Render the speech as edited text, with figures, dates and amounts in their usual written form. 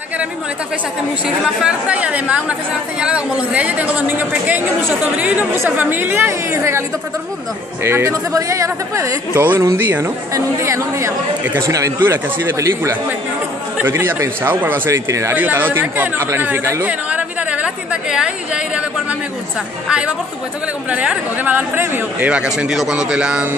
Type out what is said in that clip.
Que ahora mismo en esta fecha hace muchísima falta y además una fecha tan señalada como los Reyes, tengo dos niños pequeños, muchos sobrinos, mucha familia y regalitos para todo el mundo. Antes no se podía y ahora se puede. Todo en un día, ¿no? En un día, en un día. Es casi una aventura, es casi de película. ¿Lo tienes ya pensado cuál va a ser el itinerario? Pues ¿Te ha dado tiempo a planificarlo? Que no, ahora miraré a ver las tiendas que hay y ya iré a ver cuál más me gusta. A Eva, por supuesto, que le compraré algo, que me ha dado el premio. Eva, ¿qué has sentido cuando te la han